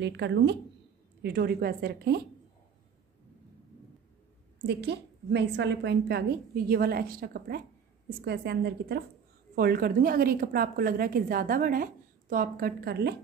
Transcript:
कर लूँगी। इस डोरी को ऐसे रखेंगे। देखिए मैं इस वाले पॉइंट पे आ गई। जो ये वाला एक्स्ट्रा कपड़ा है इसको ऐसे अंदर की तरफ फोल्ड कर दूँगी। अगर ये कपड़ा आपको लग रहा है कि ज़्यादा बड़ा है तो आप कट कर लें।